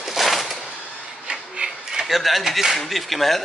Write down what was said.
يبدا عندي disque نظيف كما هذا.